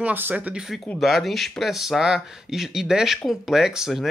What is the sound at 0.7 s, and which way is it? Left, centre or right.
Speech, centre.